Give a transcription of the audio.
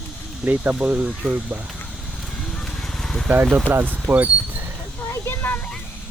Inflatable curva. Ricardo Transport. Ay, dyan, mama.